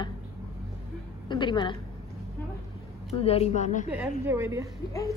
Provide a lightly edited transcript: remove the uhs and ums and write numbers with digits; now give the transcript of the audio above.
Lu dari mana? Lu dari mana? Di FJW dia.